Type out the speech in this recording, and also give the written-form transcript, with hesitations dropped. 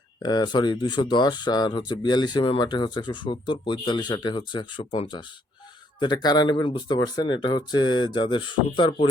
Sorry 210, আর হচ্ছে 42 mm আটে হচ্ছে 170, 45 আটে হচ্ছে 150। তো এটা কারা নেবেন বুঝতে পারছেন, এটা হচ্ছে যাদের সুতার।